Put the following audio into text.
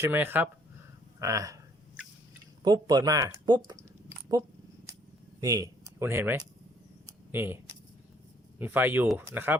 ใช่ไหมครับ ปุ๊บ เปิดมา ปุ๊บ ปุ๊บ นี่ คุณเห็นไหม นี่ มีไฟอยู่นะครับ